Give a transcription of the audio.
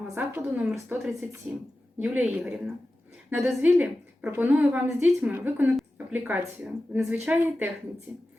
Закладу номер 137 Юлія Ігорівна. На дозвіллі пропоную вам з дітьми виконати аплікацію в незвичайній техніці.